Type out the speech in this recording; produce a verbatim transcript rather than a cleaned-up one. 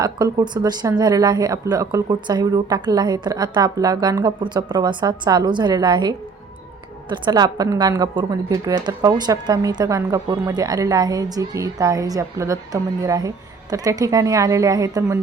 अक्कलकोटचं दर्शन झालेलं आहे. आपलं अक्कलकोटचा व्हिडिओ टाकला आहे. तर आता आपला गाणगापूरचा प्रवास हा चालू झालेला आहे. तर चला आपण गाणगापूरमध्ये भेटूया. तर पाहू शकता, मी इथं गाणगापूरमध्ये आलेलं आहे, जे की इथं आहे जे आपलं दत्त मंदिर आहे, तर त्या ठिकाणी आलेले आहे. तर मंदिर.